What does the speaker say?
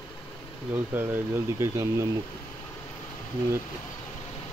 ગૌશાળાએ જલ્દી કહીશ અમને.